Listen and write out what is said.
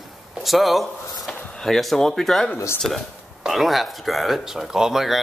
So, I guess I won't be driving this today. I don't have to drive it, so I called my